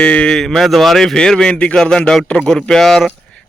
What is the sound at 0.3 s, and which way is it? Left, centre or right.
Speech, centre.